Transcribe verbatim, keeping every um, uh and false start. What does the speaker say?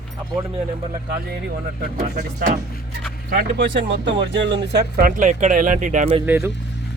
ఆ బోర్డు మీద నెంబర్లకు కాల్ చేయండి, ఓనర్ తోటి మాట్లాడిస్తా. ఫ్రంట్ పొజిషన్ మొత్తం ఒరిజినల్ ఉంది సార్. ఫ్రంట్లో ఎక్కడ ఎలాంటి డ్యామేజ్ లేదు.